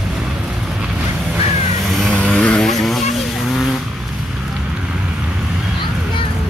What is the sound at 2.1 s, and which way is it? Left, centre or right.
Vehicle, left.